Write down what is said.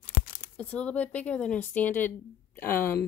It's a little bit bigger than a standard